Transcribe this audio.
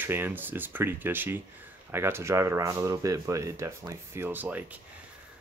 Trans is pretty gushy. I got to drive it around a little bit, but it definitely feels like